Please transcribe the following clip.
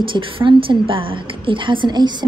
Front and back. It has an asymmetrical.